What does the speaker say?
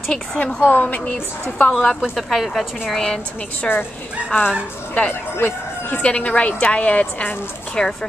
Takes him home, needs to follow up with the private veterinarian to make sure that he's getting the right diet and care for